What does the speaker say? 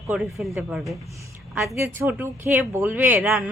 করে ফেলতে পারবে। আজকে ছোটু খেয়ে বলবে রান্না।